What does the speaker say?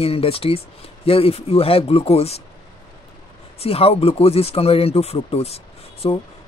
In industries. Here if you have glucose, see how glucose is converted into fructose. So